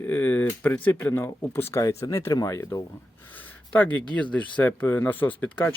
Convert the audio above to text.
Прицеплено, опускається, не тримає довго. Так як їздиш, все, насос підкачує.